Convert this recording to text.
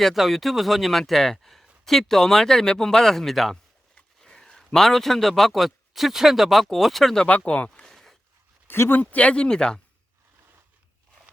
했다고 유튜브 손님한테 팁도 5만원짜리 몇 번 받았습니다. 15,000원도 받고 7,000원도 받고 5,000원도 받고 기분 째집니다.